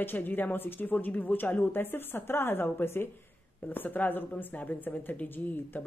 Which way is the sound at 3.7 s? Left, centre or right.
Left.